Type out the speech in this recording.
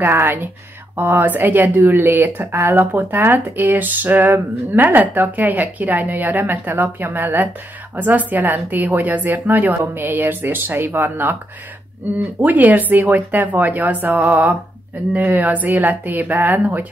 Magány, az egyedüllét állapotát, és mellette a kelyhek királynője a remete lapja mellett az azt jelenti, hogy azért nagyon mély érzései vannak. Úgy érzi, hogy te vagy az a nő az életében, hogy